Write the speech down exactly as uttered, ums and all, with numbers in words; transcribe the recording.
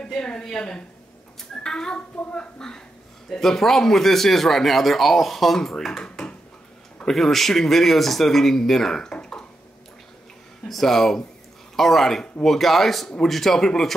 Dinner in the oven. I want my. The problem with this is right now they're all hungry because we're shooting videos instead of eating dinner. So, alrighty. Well, guys, would you tell people to try?